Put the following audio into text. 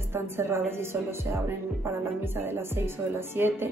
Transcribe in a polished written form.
Están cerradas y solo se abren para la misa de las 6 o de las 7.